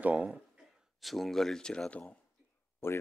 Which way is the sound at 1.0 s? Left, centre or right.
Centre.